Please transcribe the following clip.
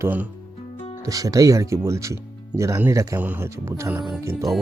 তো সেটাই আর কি বলছি যে রান্নিটা কেমন হয়েছে জানাবেন কিন্তু।